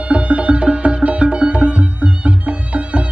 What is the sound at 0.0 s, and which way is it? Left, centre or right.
Music, right.